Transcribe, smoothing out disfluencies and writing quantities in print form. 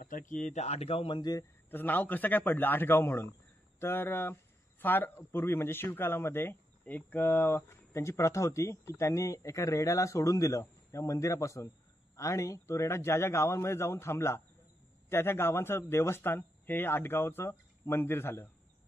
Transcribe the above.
आता की त्या आटगाव मंदिर, त्याचं नाव कसं काय पडलं आटगाव म्हणून, तर फार पूर्वी म्हणजे शिवकालामध्ये एक त्यांची प्रथा होती की त्यांनी एका रेड्याला सोडून दिलं या मंदिरापासून आणि तो रेडा ज्या ज्या गावांमध्ये जाऊन थांबला त्या त्या गावांचं देवस्थान हे आटगावचं मंदिर झालं.